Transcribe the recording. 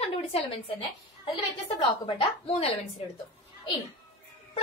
കണ്ടുപിടിച്ച എലമെന്റ്സ് തന്നെ അതിൽ വ്യത്യസ്ത ബ്ലോക്ക് പെട്ട മൂന്ന് എലമെന്റ്സിനെ എടുത്തു. ഇനി.